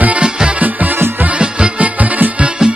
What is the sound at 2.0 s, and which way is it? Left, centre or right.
Music, right.